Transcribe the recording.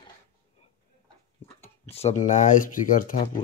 सब नया स्पीकर था पूरा।